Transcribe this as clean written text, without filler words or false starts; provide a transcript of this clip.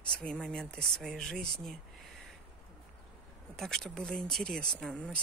Свои моменты своей жизни. Так что было интересно. Но